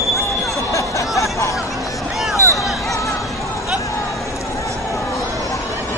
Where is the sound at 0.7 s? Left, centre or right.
Left.